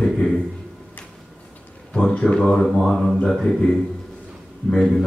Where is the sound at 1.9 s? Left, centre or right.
Centre.